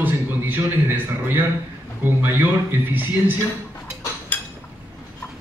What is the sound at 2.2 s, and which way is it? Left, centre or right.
Speech, right.